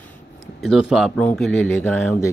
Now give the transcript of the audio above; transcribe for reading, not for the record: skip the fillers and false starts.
ये दोस्तों आप लोगों के लिए लेकर आया हूँ।